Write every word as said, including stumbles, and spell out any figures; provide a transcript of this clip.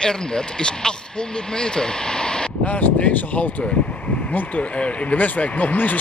R-net is achthonderd meter. Naast deze halte moeten er in de Westwijk nog minstens